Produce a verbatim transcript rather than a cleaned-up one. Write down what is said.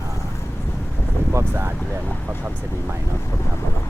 อ่า ความสะอาดอยู่แล้วเนาะเขาทำเสร็จใหม่ๆเนาะคนทำเนาะ.